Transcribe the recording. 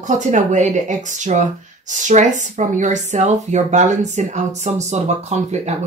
Cutting away the extra stress from yourself. You're balancing out some sort of a conflict that